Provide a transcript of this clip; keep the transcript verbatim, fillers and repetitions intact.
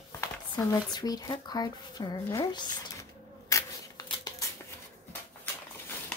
So let's read her card first.